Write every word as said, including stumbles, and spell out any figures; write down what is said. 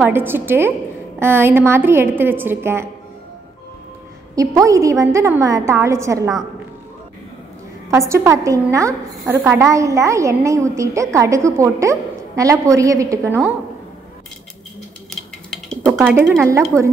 வடிச்சிட்டு இந்த மாதிரி எடுத்து வச்சுருக்கேன். இப்போது இதை வந்து நம்ம தாளிச்சிடலாம். ஃபஸ்ட்டு பார்த்திங்கன்னா ஒரு கடாயில் எண்ணெய் ஊற்றிட்டு கடுகு போட்டு நல்லா பொரிய விட்டுக்கணும். இப்போ கடுகு நல்லா பொரிஞ்சு.